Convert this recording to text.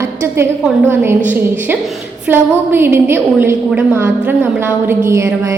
അറ്റത്തേക്ക് കൊണ്ടുവന്നതിന് ശേഷം ഫ്ലവർ ബീഡിന്റെ ഉള്ളിൽ കൂടെ മാത്രം നമ്മൾ ആ ഒരു ഗിയർ വയർ.